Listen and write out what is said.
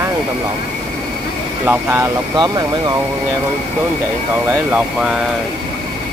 Tôm lột. Lột thà lột cốm ăn mới ngon nghe cô chú anh chị, còn để lột mà.